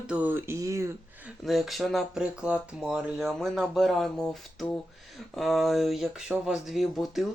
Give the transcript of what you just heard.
І ну, якщо, наприклад, марля, ми набираємо в ту, якщо у вас дві бутилки.